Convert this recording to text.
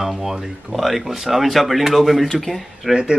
वालेकुम अस्सलाम। इनसे आप बर्लिन व्लॉग में मिल चुके हैं। रहते।